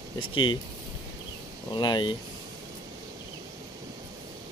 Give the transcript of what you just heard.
Wis ki mulai.